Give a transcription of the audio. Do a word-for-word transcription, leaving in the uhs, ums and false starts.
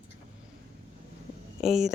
এই।